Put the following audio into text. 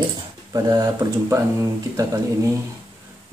Pada perjumpaan kita kali ini,